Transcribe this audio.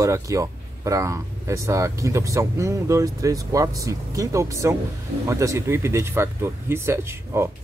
Agora aqui, ó, para essa quinta opção, 1, 2, 3, 4, 5. Quinta opção, onde está escrito Update Factory Reset, ó.